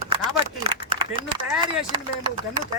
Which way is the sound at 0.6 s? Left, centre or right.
Centre.